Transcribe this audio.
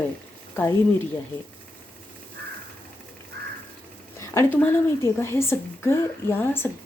काळी मिरी आहे. आणि तुम्हाला माहिती आहे का, हे सगळे या.